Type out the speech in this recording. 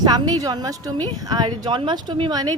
সামনেই জন্মাষ্টমী, আর জন্মাষ্টমী মানে